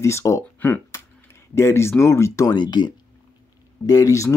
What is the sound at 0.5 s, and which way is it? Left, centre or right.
Speech, left.